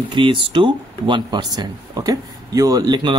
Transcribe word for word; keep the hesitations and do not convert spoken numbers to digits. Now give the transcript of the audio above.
Increase to one percent. Okay, यो लेख्न।